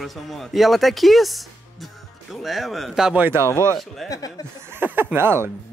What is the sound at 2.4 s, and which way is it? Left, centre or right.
Speech, centre.